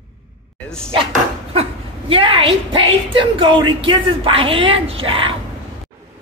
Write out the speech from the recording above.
Yeah, he paints them golden kisses by hand, child.